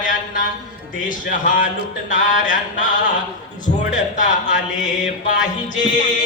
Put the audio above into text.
देश हा लुटणाऱ्यांना झोडता आले पाहिजे.